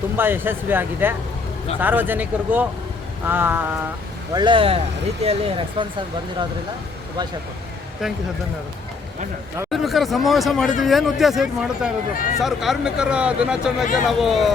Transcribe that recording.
ತುಂಬ ಯಶಸ್ವಿಯಾಗಿದೆ. ಸಾರ್ವಜನಿಕರಿಗೂ ಒಳ್ಳೆ ರೀತಿಯಲ್ಲಿ ರೆಸ್ಪಾನ್ಸ್ ಬಂದಿರೋದ್ರಿಂದ ಶುಭಾಶಯ ಕೊಡ್ತೀನಿ. Thank you sir, ಧನ್ಯವಾದ. ಕಾರ್ಮಿಕರ ಸಮಾವೇಶ ಮಾಡಿದ್ವಿ, ಏನು ಉದ್ದೇಶ ಇದು ಮಾಡ್ತಾ ಇರೋದು? ಸರ್, ಕಾರ್ಮಿಕರ ದಿನಾಚರಣೆಗೆ ನಾವು.